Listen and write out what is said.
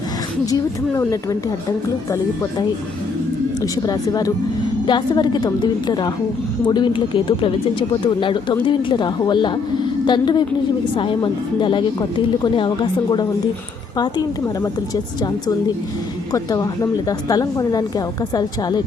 జీవితంలో ఉన్నటువంటి అడ్డంకులు తొలగిపోతాయి. వృషభ రాశివారు. రాశివారికి 9 ఇంట్లో రాహు, 3 ఇంట్లో కేతు ప్రవేశించబోతూ ఉన్నాడు. 9 ఇంట్లో రాహు వల్ల తండ్రి వైపు నుంచి మీకు సాయం అందుతుంది. అలాగే కొత్త ఇల్లు కొనే అవకాశం కూడా ఉంది. పాత ఇంటి మరమ్మతులు చేసే ఛాన్స్ ఉంది. కొత్త వాహనం లేదా స్థలం కొనడానికి అవకాశాలు చాలా.